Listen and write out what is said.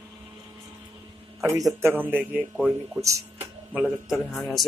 अभी जब तक हम देखिए कोई भी कुछ मतलब जब तक यहाँ से।